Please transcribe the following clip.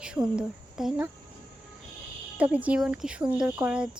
সুন্দর, তাই না? তবে জীবনকে সুন্দর করার।